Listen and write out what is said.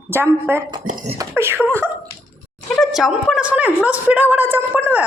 Jump. ஐயோ, என்ன jump பண்ண சொன்னால் இவ்வளோ ஸ்பீடாக வாடா ஜம்ப் பண்ணுவேன்.